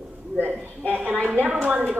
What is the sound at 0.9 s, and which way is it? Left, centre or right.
Speech, right.